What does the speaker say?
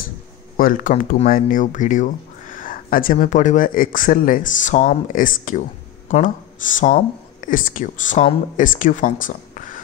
Welcome to my new video. ଆଜି ଆମେ ପଢ଼ିବା ଏକ୍ସେଲରେ ସମ୍ SQ। କ'ଣ? Sum SQ, sum SQ function.